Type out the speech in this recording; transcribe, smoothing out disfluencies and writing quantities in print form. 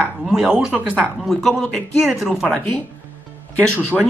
Muy a gusto, que está muy cómodo, que quiere triunfar aquí, que es su sueño.